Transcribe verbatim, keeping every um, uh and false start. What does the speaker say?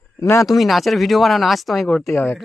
না, তুমি নাচের ভিডিও বানাও, নাচ তোমায় করতেই হবে।